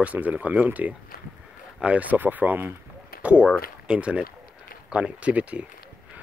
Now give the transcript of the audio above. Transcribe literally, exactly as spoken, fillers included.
Persons in the community, I suffer from poor internet connectivity.